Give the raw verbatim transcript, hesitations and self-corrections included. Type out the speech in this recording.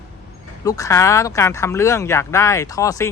ลูกค้าต้องการทำเรื่องอยากได้ท่อซิ่ง